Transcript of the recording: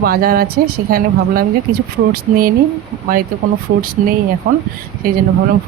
বাজার আছে, সেখানে ভাবলাম যে কিছু ফ্রুটস নিয়ে নিই। বাড়িতে কোনো ফ্রুটস নেই এখন, সেই জন্য ভাবলাম।